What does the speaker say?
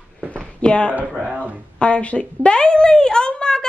Yeah. Right up her alley. I actually, Bailey! Oh my